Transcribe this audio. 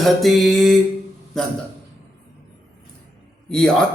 ಹತಿ ಅಂತ. ಈ.